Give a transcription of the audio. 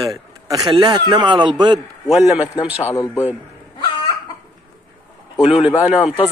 أخليها تنام على البيض ولا ما تنامش على البيض؟ قولوا لي بقى، أنا انتظر.